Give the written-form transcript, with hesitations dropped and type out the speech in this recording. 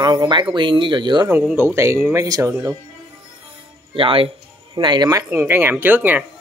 Con bán cúc yên với giò giữa không cũng đủ tiền mấy cái sườn luôn. Rồi cái này là mắt cái ngàm trước nha.